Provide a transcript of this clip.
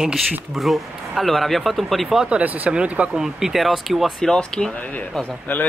Gang shit, bro. Allora, abbiamo fatto un po' di foto, adesso siamo venuti qua con Peteroschi Wasilowski. Ma non è vero. Cosa? Non è